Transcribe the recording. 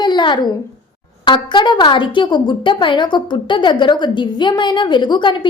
వెళ్ళారు. అక్కడ వారికి ఒక గుట్ట పైన ఒక పుట్ట దగ్గర ఒక దివ్యమైన వెలుగు కనిపించింది.